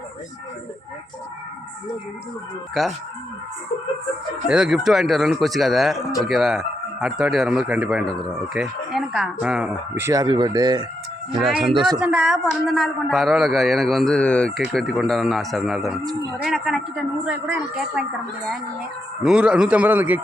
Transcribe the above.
அக்கா, ஏதோ கிஃப்ட் வாங்கிட்டு வரேன்னு கோச்சிக்காத, ஓகேவா? அடுத்த வாட்டி வரும்போது கண்டிப்பாக வாங்கிட்டு வந்துடுறேன், ஓகே? எனக்கா? ஆ, wish happy birthday. நான் எந்த சந்தோஷம். வருஷம்டா பிறந்த நாள் கொண்டா? பரவாயில்லக்கா, எனக்கு வந்து கேக் வெட்டி கொண்டாடணும்னு ஆசை, அதனால தான் வச்சேன். ஒரே நக்கா நக்கிட்ட 100 ரூபாய் கூட எனக்கு கேக் வாங்கி தர முடியாது நீ. 100 150 ரூபா அந்த கேக்.